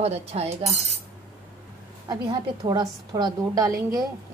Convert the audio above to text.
बहुत अच्छा आएगा। अब यहाँ पे थोड़ा थोड़ा दूध डालेंगे।